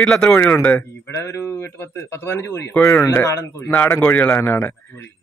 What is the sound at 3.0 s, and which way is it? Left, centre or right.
Speech, left.